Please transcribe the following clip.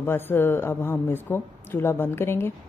बस अब हम इसको चूल्हा बंद करेंगे।